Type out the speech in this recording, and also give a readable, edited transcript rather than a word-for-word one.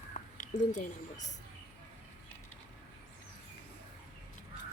ഇതും China MOS.